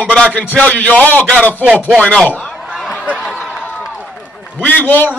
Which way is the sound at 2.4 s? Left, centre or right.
Centre.